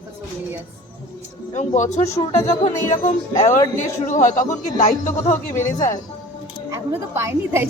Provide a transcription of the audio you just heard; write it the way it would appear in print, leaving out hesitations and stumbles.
For so many years. এবং বছর শুরুটা যখন এইরকম অ্যাওয়ার্ড দিয়ে শুরু হয়, তখন কি দায়িত্ব কোথাও কি বেড়ে যায়? এখনো তো পাইনি, তাই।